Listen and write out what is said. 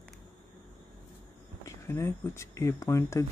Given है कुछ ए point तक।